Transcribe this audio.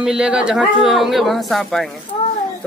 मिलेगा, जहाँ चूहे होंगे वहाँ सांप आएंगे। तो।